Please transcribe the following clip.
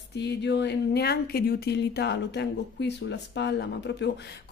Fastidio e neanche di utilità, lo tengo qui sulla spalla, ma proprio.